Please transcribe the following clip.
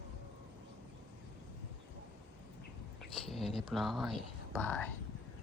โอเค เรียบร้อยไป